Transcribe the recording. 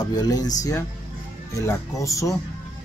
Violencia, el acoso.